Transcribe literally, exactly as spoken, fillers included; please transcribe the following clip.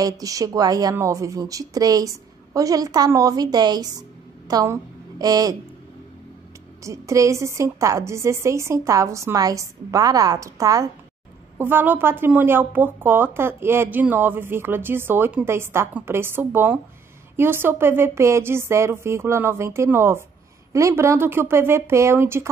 Chegou aí a nove e vinte e três, hoje ele tá nove e dez, então é treze centavos, dezesseis centavos mais barato, tá? O valor patrimonial por cota é de nove vírgula dezoito, ainda está com preço bom, e o seu P V P é de zero vírgula noventa e nove. Lembrando que o P V P é o indicador